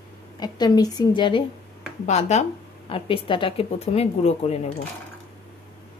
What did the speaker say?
একটা মিক্সিং জারে বাদাম আর পেস্তাটাকে প্রথমে গুঁড়ো করে নেব।